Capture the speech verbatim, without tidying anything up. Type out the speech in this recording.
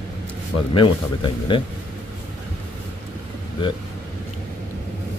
まず麺を食べたいんでね。で。